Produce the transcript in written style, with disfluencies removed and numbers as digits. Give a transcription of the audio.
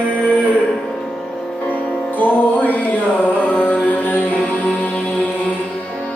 कोई यार नहीं।